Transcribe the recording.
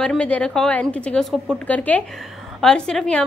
में दे रखा हो, एन की जगह उसको पुट करके, और सिर्फ यहाँ।